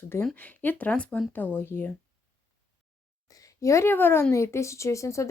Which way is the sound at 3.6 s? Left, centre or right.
Left.